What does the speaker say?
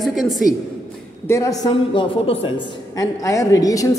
As you can see, there are some photocells and IR radiations